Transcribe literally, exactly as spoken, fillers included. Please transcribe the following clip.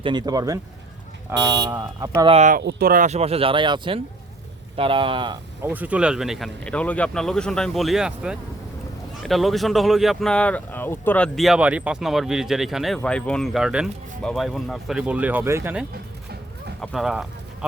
নিতে পারবেন। আহ, আপনারা উত্তরার আশেপাশে যারাই আছেন তারা অবশ্যই চলে আসবেন এখানে। এটা হলো কি আপনার লোকেশনটা আমি বলি আসতে, এটা লোকেশনটা হলো কি আপনার আহ, উত্তরা দিয়াবাড়ি পাঁচ নম্বর ব্রিজের এখানে ভাইবোন গার্ডেন বা ভাইবোন নার্সারি বললেই হবে। এখানে আপনারা।